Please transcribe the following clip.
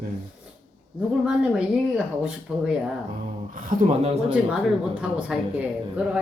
네. 누굴 만나면 얘기가 하고 싶은 거야. 아, 하도 만나는 사람이 어찌 말을 없으니까. 못하고 살게. 네. 그래가.